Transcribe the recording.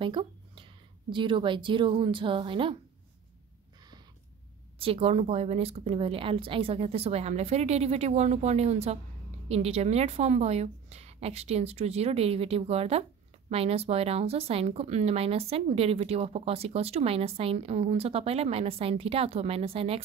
तपाईँको 0 बाई 0 हुन्छ, होइन? चेक गर्नुभयो भने यसको पनि भ्यालु आइसक्यो। त्यसो भए हामीलाई फेरि डेरिभेटिभ गर्नुपर्ने हुन्छ। इन्डिटर्मिनेट फर्म भयो। X tends to 0 derivative गर्दा माइनस भएर आउँछ साइनको minus sine, derivative of cos equals to minus sine हुन्छ। तपाईँलाई minus sine theta अथवा minus sine x.